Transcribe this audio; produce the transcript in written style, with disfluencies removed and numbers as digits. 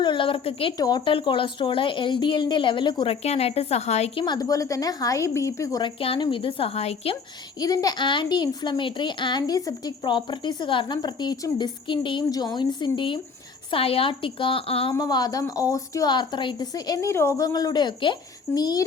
ഉള്ളവർക്കൊക്കെ total cholesterol, LDLൻ്റെ level കുറയ്ക്കാനായിട്ട് സഹായിക്കും. അതുപോലെ തന്നെ ഹൈ BP കുറയ്ക്കാനും ഇത് സഹായിക്കും. ഇതിൻ്റെ anti inflammatory, antiseptic properties കാരണം പ്രത്യേകിച്ചും ഡിസ്കിൻ്റെയും ജോയിൻസിൻ്റെയും സയാട്ടിക്ക, ആമവാതം, ഓസ്റ്റിയോ ആർത്രൈറ്റിസ് എന്നീ രോഗങ്ങളുടെയൊക്കെ നീര്